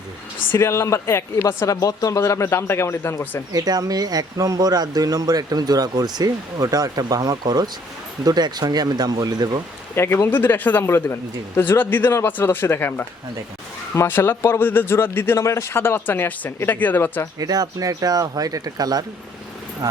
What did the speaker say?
Serial number 1, এই বাচ্চাটা বর্তমান বাজারে আপনার দামটা কেমন নির্ধারণ করছেন? এটা আমি 1 নম্বর আর 2 নম্বর একটা আমি জোড়া করছি, ওটা একটা বাহামা খরচ, দুটো একসঙ্গে আমি দাম বলে দেবো। 1 এবং 2 দুটো একসাথে দাম বলে দেবেন। জি। তো জোড়ার দ্বিতীয় নম্বর বাচ্চাটা দর্শক দেখাই আমরা। হ্যাঁ দেখেন। মাশাআল্লাহ, পরবর্তীতে জোড়ার দ্বিতীয় নম্বর একটা সাদা বাচ্চা নিয়ে আসছেন, এটা কি জাতের বাচ্চা? এটা আপনি একটা হোয়াইট একটা কালার।